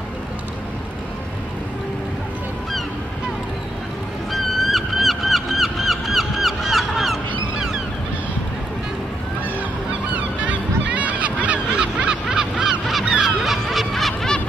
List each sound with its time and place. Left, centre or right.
4.3 s music: centre
10.1 s honk: right
13.1 s honk: centre